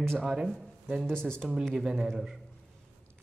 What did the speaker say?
Rm, then the system will give an error.